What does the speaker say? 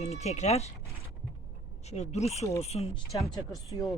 Tekrar şöyle duru su olsun, çam çakır suyu olsun.